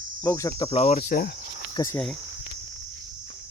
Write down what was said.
बघू शकता फ्लॉवर्स कसे आहे.